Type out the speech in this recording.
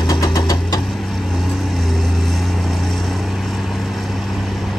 (no speech)